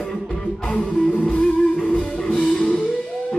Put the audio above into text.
(no speech)